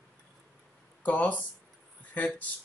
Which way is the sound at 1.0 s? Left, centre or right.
Left.